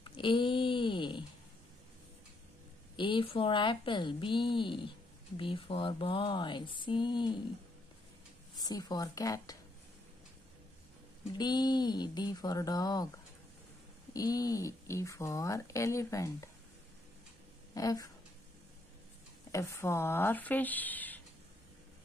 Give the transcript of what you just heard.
A, A for apple. B, B for boy. C, C for cat. D, D for dog. E, E for elephant. F, F for fish.